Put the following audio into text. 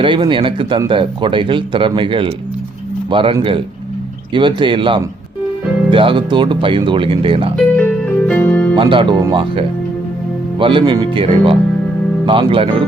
இறைவன் எனக்கு தந்த கொடைகள், திறமைகள், வரங்கள் இவற்றையெல்லாம் தியாகத்தோடு பகிர்ந்து கொள்கின்றேனா? மன்றாடுவோமாக. வல்லமை மிக்க இறைவா, நாங்கள் அனைவரும்.